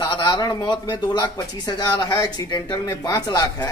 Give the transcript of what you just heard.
साधारण मौत में 2,25,000 है, एक्सीडेंटल में 5 लाख है।